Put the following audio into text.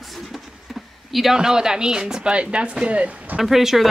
You don't know what that means, but that's good. I'm pretty sure that.